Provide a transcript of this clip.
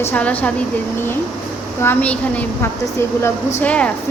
সারা শাড়িদের নিয়ে। তো আমি এখানে ভাবতেছি এগুলো গুছিয়ে।